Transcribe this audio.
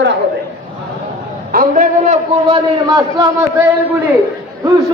হবে। আমরা যেন কোরবানির মাসলা মাসাইলগুলি।